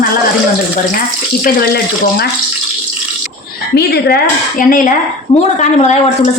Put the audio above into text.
நல்லா வதங்கி வந்துருக்கு பாருங்க. இப்போ இதை வெளில எடுத்துக்கோங்க. மீதி இருக்கிற எண்ணெயில் 3 காஞ்ச மிளகாய் உடச்சு உள்ள.